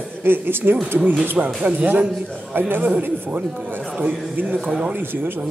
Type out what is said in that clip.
It's new to me as well. Yeah. I've never heard it before. I've been in the choir all these years.